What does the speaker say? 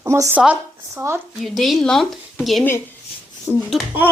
Ama saat değil lan, gemi. Dur.